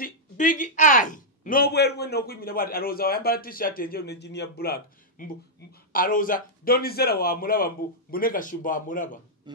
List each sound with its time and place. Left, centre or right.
0.0 s speech: left